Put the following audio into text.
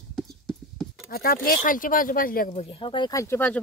आता आपली खालची बाजू भाजली का बघ, हो काही खालची बाजू.